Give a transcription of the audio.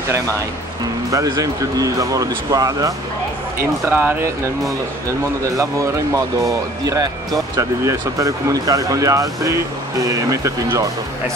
Mai. Un bel esempio di lavoro di squadra. Entrare nel mondo del lavoro in modo diretto. Cioè devi sapere comunicare con gli altri e metterti in gioco. È